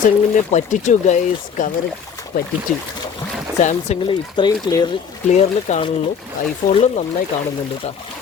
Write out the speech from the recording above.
സാംസങ്ങിനെ പറ്റിച്ചു guys, cover പറ്റിച്ചു. സാംസങ്ങിൽ ഇത്രയും ക്ലിയറിൽ കാണുള്ളൂ, ഐഫോണിലും നന്നായി കാണുന്നുണ്ട് കേട്ടോ.